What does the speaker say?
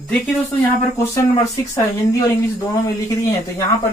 देखिए दोस्तों यहाँ पर क्वेश्चन नंबर 6 है, हिंदी और इंग्लिश दोनों में लिख दिए हैं। तो यहाँ पर।